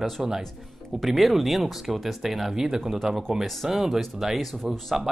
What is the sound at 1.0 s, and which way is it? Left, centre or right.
A man's voice, centre.